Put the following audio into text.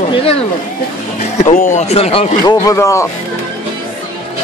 Oh, sono comodo.